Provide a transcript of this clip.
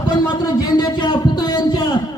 आपण मात्र झेंड्याच्या, पुतळ्यांच्या.